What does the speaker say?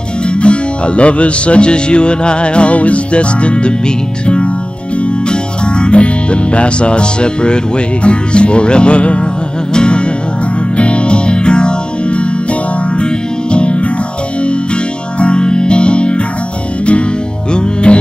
Our lovers such as you and I always destined to meet, then pass our separate ways forever.